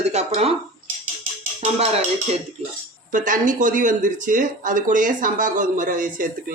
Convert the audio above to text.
அதுக்கப்புறம் சம்பா ரவையை சேர்த்துக்கலாம். இப்போ தண்ணி கொதி வந்துருச்சு. அது கூடயே சம்பா கோதுமை ரவையை சேர்த்துக்கலாம்.